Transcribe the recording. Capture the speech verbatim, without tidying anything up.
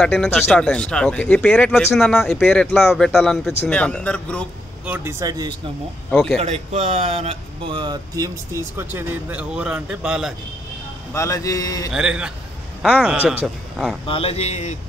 Thirteen నుంచి start అయింది. Okay, ఈ పేరు ఎట్లా వచ్చిందన్న? ఈ పేరు ఎట్లా పెట్టాలనిపించింది? అంటే అందరు గ్రూప్ డిసైడ్ చేసినాము. ఓకే. ఇక్కడ ఎక్కువ థీమ్స్ తీసుకొచ్చేది ఎవరు అంటే బాలాజీ. బాలాజీ. ఆ, చెప్పు చెప్పు. ఆ. బాలాజీ.